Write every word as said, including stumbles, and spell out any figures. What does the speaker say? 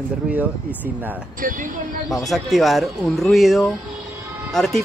De ruido y sin nada. Vamos a activar un ruido artificial.